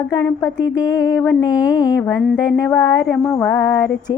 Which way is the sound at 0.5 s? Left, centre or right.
Left.